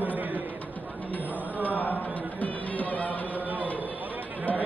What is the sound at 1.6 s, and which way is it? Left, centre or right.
Music, left.